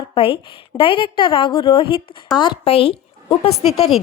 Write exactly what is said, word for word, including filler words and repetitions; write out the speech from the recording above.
Pi, director ಹಾಗೂ Rohit R pi ಉಪಸ್ಥಿತರಿದ್ದರು.